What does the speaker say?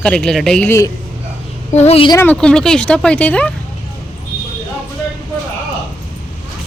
Regular daily. ಓಹೋ, ಇದೇ ನಮ್ಮ ಕುಂಬಳಕಾಯಿ ಇಷ್ಟು ದಪ್ಪ ಐತೆ ಇದು.